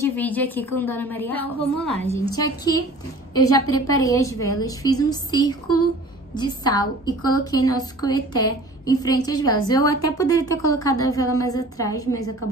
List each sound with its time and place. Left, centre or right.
0.0 s a woman's voice: centre
3.4 s a woman's voice: left
4.0 s a woman's voice: centre